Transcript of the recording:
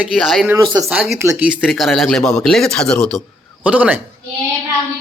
की आईने नुसतं सांगितलं की इस्त्री करायला लागले बाबा, की लगेच हजर होतो. होतो का नाही?